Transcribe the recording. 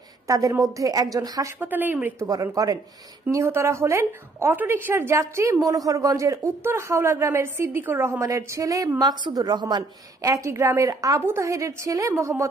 তাদের মধ্যে একজন হাসপাতালেই মৃত্যুবরণ করেন। নিহতরা হলেন অটোরিকশার যাত্রী মনোহরগঞ্জের উত্তর হাওলা গ্রামের সিদ্দিকুর রহমানের ছেলে মাকসুদুর রহমান, একই গ্রামের আবু তাহেরের ছেলে মোহাম্মদ।